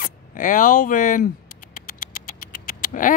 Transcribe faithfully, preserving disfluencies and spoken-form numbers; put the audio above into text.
Alvin.